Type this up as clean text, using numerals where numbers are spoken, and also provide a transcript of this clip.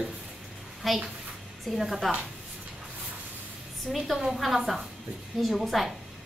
はい、次の方、住友花さん、25歳。